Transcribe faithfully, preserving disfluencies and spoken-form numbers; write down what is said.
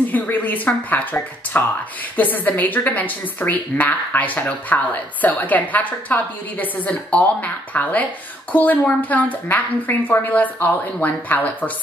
New release from Patrick Ta. This is the Major Dimensions three Matte Eyeshadow Palette. So again, Patrick Ta Beauty, this is an all matte palette. Cool and warm tones, matte and cream formulas, all in one palette for